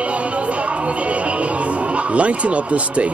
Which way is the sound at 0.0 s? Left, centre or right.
Right.